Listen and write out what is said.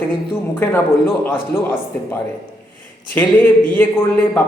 কিন্তু মুখে না বললেও আসলেও আসতে পারে। ছেলে বিয়ে করলে।